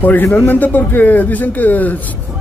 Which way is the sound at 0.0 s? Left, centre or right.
Left.